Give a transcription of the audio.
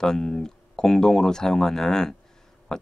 어떤 공동으로 사용하는.